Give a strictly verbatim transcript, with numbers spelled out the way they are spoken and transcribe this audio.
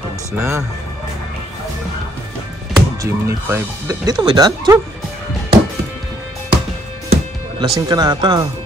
Goods na. Jimny five. D- dito may daan? Chong. Lasing ka na ata.